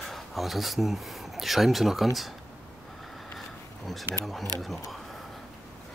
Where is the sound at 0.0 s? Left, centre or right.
Centre.